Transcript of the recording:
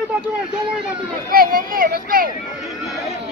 About the run. Don't worry about the run. Let's go, one more. Let's go.